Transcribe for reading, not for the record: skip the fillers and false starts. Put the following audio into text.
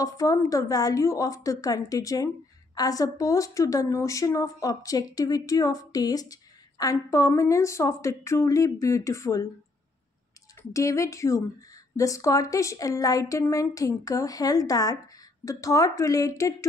Affirmed the value of the contingent as opposed to the notion of objectivity of taste and permanence of the truly beautiful. David Hume, the Scottish Enlightenment thinker, held that the thought related to